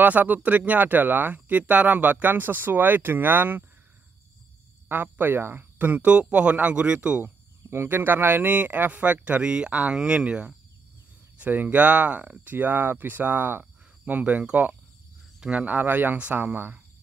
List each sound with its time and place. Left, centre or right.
0.0 s speech: right
4.8 s a sound: right
5.1 s speech: right
5.9 s speech: right
7.2 s speech: right
11.3 s speech: right